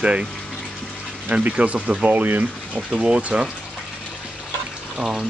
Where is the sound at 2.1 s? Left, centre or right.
Right.